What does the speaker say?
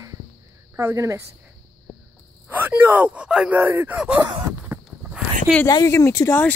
Probably gonna miss. No! I made it! Here, that you're giving me $2.